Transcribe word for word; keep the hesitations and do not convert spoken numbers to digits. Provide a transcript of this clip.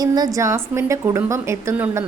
ഇന്ന് ജാസ്മിന്റെ കുടുംബം എത്തുന്നുണ്ടെന്ന്.